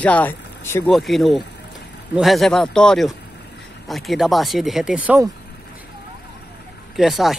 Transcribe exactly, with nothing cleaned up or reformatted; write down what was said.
Já chegou aqui no, no reservatório aqui da bacia de retenção, que essa